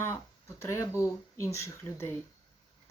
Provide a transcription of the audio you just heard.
Потребу інших людей.